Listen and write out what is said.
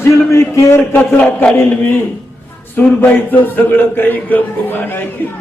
मी केर कचरा काढील मी, सुनबाईचं सगळं काही गमगुमान ऐकील.